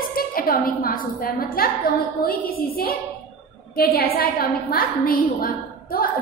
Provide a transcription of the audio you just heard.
Atomic mass होता है, मतलब कोई किसी से के जैसा एटॉमिक मास नहीं होगा। तो।